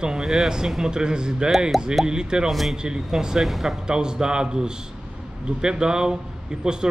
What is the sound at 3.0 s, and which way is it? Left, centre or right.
Speech, centre.